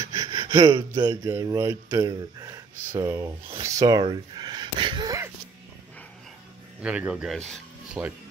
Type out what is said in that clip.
That guy right there. So, sorry. I'm gonna go, guys. It's like